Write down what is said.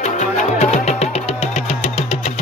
(no speech)